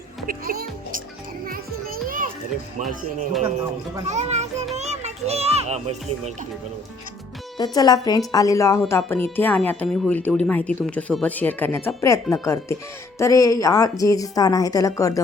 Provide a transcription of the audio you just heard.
अरे मासे नाही बाबा. हा, मछली मछली, बरोबर. तर चला फ्रेंड्स, आलेलो आहोत आपण इथे आणि आता मी होईल तेवढी माहिती तुमच्यासोबत शेअर करण्याचा प्रयत्न करते. तर हे जे स्थान आहे त्याला कर्दम.